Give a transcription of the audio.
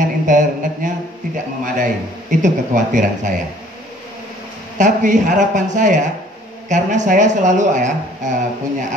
Internetnya tidak memadai. Itu kekhawatiran saya. Tapi harapan saya, karena saya selalu ya punya.